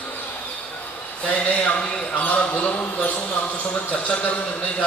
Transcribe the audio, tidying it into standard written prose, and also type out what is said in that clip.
काही नाही, आम्हाला बोलवून बसून आमच्यासोबत चर्चा करून निर्णय.